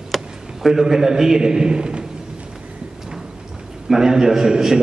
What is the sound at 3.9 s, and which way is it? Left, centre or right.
Speech, centre.